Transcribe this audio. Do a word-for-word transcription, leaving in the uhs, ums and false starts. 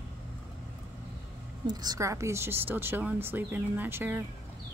Scrappy's just still chilling, sleeping in that chair.